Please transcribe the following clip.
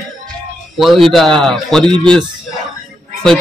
ଇଟା ପରିବେଶ। ସହିତ।